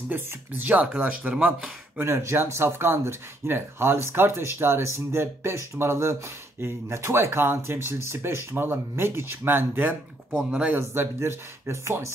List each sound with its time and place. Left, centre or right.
0.1 s speech: right
0.9 s speech: centre
2.0 s speech: right
9.8 s speech: centre
10.8 s speech: right